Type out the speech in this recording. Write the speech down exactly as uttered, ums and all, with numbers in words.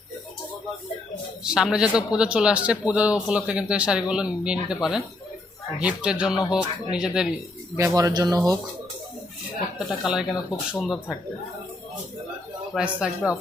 সামনে যেহেতু পুজো চলে আসছে, পুজো উপলক্ষে কিন্তু এই শাড়িগুলো নিয়ে নিতে পারেন। গিফটের জন্য হোক, নিজেদের ব্যবহারের জন্য হোক, প্রত্যেকটা কালার কিন্তু খুব সুন্দর থাকবে। প্রাইস থাকবে।